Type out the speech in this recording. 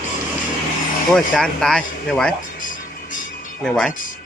โอ้ยจานตาย ไม่ไหว ไม่ไหว